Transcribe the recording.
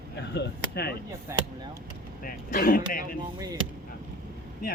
เออใช่ รถเหยียบแตกหมดแล้ว แตกแตก เรามองไม่เห็น ครับ